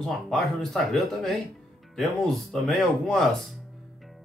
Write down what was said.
Uma página no Instagram também. Temos também algumas